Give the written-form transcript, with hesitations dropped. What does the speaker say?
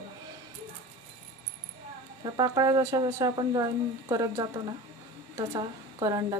ह्या पाकळ्या जशा जशा आपण जॉईन करत जातो ना तसा करंडा.